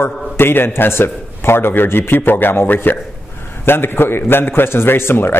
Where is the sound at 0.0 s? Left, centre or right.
Left.